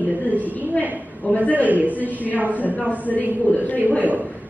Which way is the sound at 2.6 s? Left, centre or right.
Left.